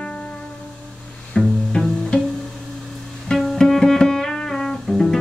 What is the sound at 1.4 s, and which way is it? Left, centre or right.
Music, centre.